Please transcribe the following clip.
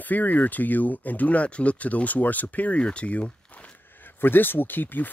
Inferior to you, and do not look to those who are superior to you, for this will keep you